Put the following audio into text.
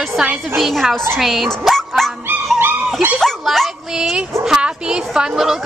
Signs of being house trained. He's just a lively, happy, fun little